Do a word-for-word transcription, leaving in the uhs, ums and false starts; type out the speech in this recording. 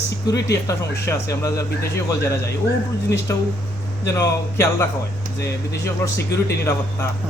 Security একটা সমস্যা আছে। আমরা যারা বিদেশি সকল যারা যাই, ও জিনিসটাও যেন খেয়াল রাখা হয় যে বিদেশি সকলের সিকিউরিটি, নিরাপত্তা।